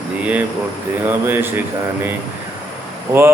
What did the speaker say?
দিয়ে পড়তে হবে সেখানে।